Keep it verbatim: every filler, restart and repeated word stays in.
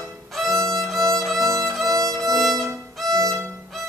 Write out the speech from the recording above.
(no speech)